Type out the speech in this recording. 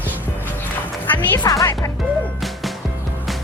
อันนี้สาหร่ายพันกุ้ง